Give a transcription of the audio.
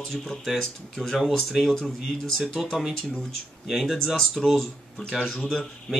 De protesto, que eu já mostrei em outro vídeo ser totalmente inútil e ainda desastroso, porque ajuda.